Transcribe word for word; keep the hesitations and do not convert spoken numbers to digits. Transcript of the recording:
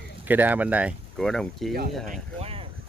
Cây đa bên đây của đồng chí.